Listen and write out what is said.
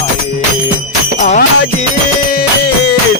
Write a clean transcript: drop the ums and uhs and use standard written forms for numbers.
आजी।